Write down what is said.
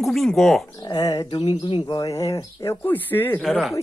Mingó. É, Domingo Mingó, é, eu conheci. Era.